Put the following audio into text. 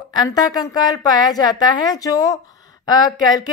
अंतःकंकाल पाया जाता है जो।